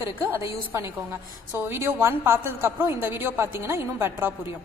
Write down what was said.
இருக்கு, அதை யூஸ் பண்ணிக்கோங்க. ஸோ வீடியோ 1 பார்த்ததுக்கப்புறம் இந்த வீடியோ பார்த்தீங்கன்னா இன்னும் பெட்டராக புரியும்.